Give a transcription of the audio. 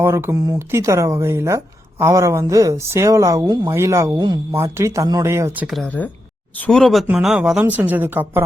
அவருக்கு முக்தி தர வகையில அவரை சேவலாகவும் மயிலாகவும் மாற்றி தன்னுடைய வச்சுக்கிறாரு. சூரபத்மனை வதம் செஞ்சதுக்கு அப்புறம்.